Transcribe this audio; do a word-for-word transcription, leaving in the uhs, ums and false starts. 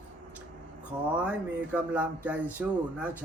ขอให้มีกำลังใจสู้นะ